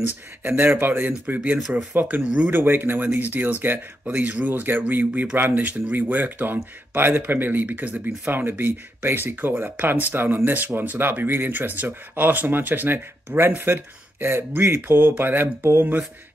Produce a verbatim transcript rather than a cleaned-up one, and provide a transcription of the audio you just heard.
And they're about to be in for a fucking rude awakening when these deals get, or these rules get re rebrandished and reworked on by the Premier League, because they've been found to be basically caught with their pants down on this one. So that'll be really interesting. So Arsenal, Manchester United, Brentford, uh, really poor by them. Bournemouth,